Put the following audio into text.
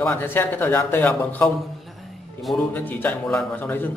Các bạn sẽ set cái thời gian t bằng 0 thì module sẽ chỉ chạy một lần và sau đấy dừng.